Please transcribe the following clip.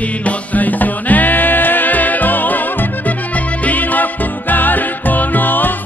Traicionero vino a jugar con nosotros.